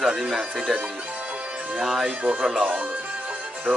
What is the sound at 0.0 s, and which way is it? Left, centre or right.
Speech, centre.